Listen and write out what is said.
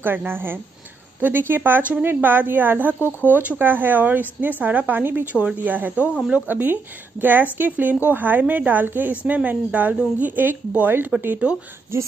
करना है। तो देखिए 5 मिनट बाद ये आधा कुक हो चुका है और इसने सारा पानी भी छोड़ दिया है। तो हम लोग अभी गैस के फ्लेम को हाई में डाल के इसमें मैं डाल दूंगी एक बॉइल्ड पोटैटो,